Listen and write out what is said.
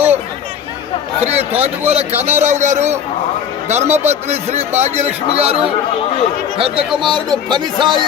శ్రీ తోటకూర కన్నారావు గారు, ధర్మపత్ని శ్రీ భాగ్యలక్ష్మి గారు, పెద్ద కుమారుడు పనిసాయి.